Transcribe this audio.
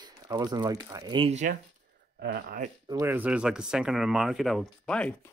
I was in like Asia, whereas there's like a secondary market, I would buy.